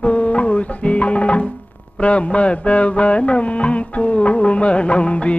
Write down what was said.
പൂശി പ്രമദവനം പൂമണം.